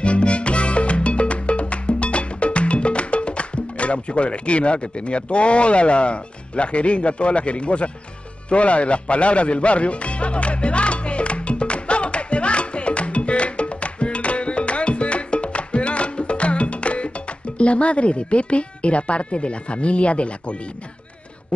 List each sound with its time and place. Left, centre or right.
0.0 s music: left